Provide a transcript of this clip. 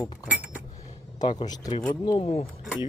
Також 3 в одному. І